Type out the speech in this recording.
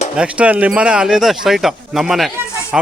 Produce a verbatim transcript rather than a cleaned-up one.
Next ಅಲ್ಲಿ ನಿಮ್ಮನೆ, ಅಲ್ಲಿಂದ ಸ್ಟ್ರೈಟು ನಮ್ಮನೆ.